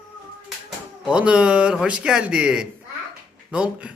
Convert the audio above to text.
Onur, hoş geldin. Ne oldu?